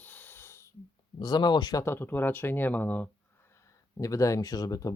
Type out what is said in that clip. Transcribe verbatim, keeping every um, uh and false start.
Za mało światła to tu raczej nie ma, no. Nie wydaje mi się, żeby to